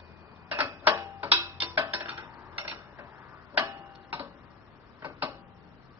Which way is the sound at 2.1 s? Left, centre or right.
Right.